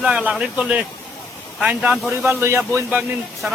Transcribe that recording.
লাকড়ির তলে। তাইন তান পরিবার লইয়া, বইন বাগনিন সারা।